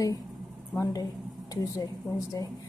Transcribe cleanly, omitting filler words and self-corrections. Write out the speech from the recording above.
Monday, Tuesday, Wednesday.